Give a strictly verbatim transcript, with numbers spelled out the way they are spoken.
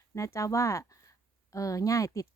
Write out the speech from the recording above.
นะจ๊ะว่า เออง่ายติด